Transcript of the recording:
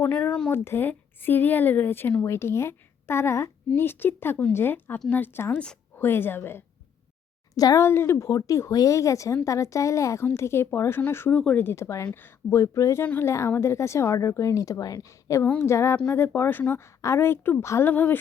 15-র মধ্যে সিরিয়ালে রয়েছেন ওয়েটিংয়ে, তারা নিশ্চিত থাকুন যে আপনার চান্স হয়ে যাবে। যারা অলরেডি ভর্তি হয়েই গেছেন, তারা চাইলে এখন থেকে পড়াশোনা শুরু করে দিতে পারেন। বই প্রয়োজন হলে আমাদের কাছে অর্ডার করে নিতে পারেন এবং যারা আপনাদের পড়াশোনা আরও একটু ভালোভাবে।